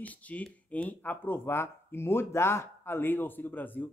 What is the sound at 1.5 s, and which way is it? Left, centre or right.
Speech, left.